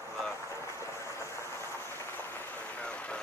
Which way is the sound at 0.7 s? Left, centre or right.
Left.